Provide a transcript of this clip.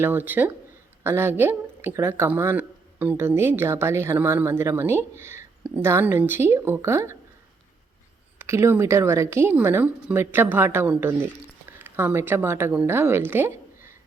వెళ్ళవచ్చు. అలాగే ఇక్కడ కమాన్ ఉంటుంది, జాపాలి హనుమాన్ మందిరం అని. దాని నుంచి 1 కిలోమీటర్ వరకు మనం మెట్ల బాట ఉంటుంది. ఆ మెట్ల బాట గుండా వెళ్తే.